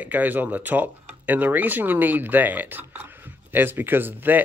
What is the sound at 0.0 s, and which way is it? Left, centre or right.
Speech, right.